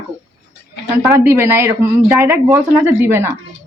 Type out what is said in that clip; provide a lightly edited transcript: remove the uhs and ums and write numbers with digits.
কারণ তারা দিবে না, এরকম ডাইরেক্ট বলছে না যে দিবে না।